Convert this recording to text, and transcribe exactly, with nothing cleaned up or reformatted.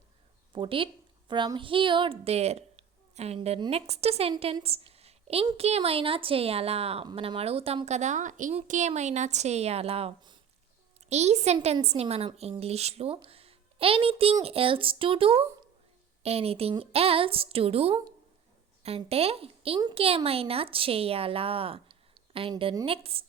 Put it from here there. And next sentence, ఇంకేమైనా చేయాలా? మనం అడుగుతాం కదా, ఇంకేమైనా చేయాలా? ఈ సెంటెన్స్ని మనం ఇంగ్లీష్లో anything else to do, anything else to do అంటే ఇంకేమైనా చేయాలా? And next.